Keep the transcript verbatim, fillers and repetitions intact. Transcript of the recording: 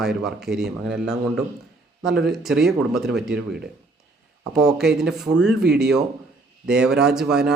ഒരു വർക്ക് ഏരിയയും അങ്ങനെ എല്ലാം കൊണ്ടും നല്ലൊരു ചെറിയ കുടുംബത്തിന് പറ്റിയൊരു വീട്. അപ്പോൾ ഓക്കെ, ഇതിന്റെ ഫുൾ വീഡിയോ ദേവരാജ് വയനാട്.